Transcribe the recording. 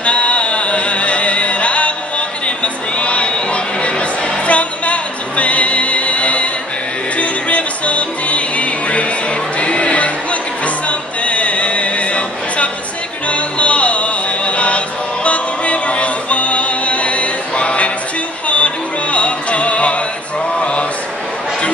Night, I've been walking in my sleep from the mountains of faith to the river so deep, looking for something, something sacred I lost. But the river is wide and it's too hard to cross.